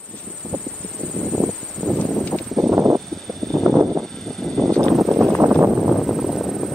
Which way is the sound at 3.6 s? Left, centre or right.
Right.